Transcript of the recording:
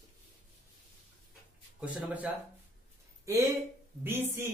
Question number 4, ABC।